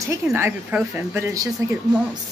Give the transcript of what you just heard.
Taking the ibuprofen, but it's just like it won't.